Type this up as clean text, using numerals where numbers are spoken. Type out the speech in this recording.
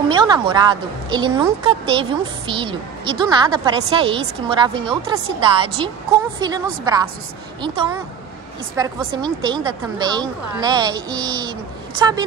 O meu namorado, ele nunca teve um filho. E do nada aparece a ex que morava em outra cidade com um filho nos braços. Então, espero que você me entenda também, Não, claro. Né? E, sabe,